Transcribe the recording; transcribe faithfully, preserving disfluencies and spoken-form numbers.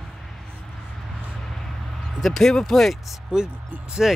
The paper plates with say.